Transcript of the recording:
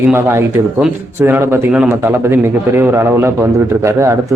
அதிகமாக தான் ஆகிட்டு இருக்கும். ஸோ இதனால் பார்த்தீங்கன்னா நம்ம தளபதி மிகப்பெரிய ஒரு அளவில் இப்போ வந்துகிட்டு இருக்காரு. அடுத்து.